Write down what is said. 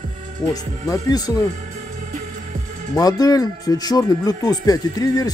Вот что тут написано. Модель, цвет черный, Bluetooth 5.3 версия.